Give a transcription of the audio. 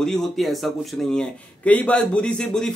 बुरी होती है, ऐसा कुछ नहीं है। कई बार बुरी से बुरी।